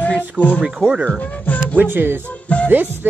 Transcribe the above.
School recorder, which is this thing.